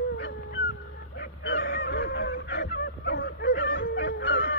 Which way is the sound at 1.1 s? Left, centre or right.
Left.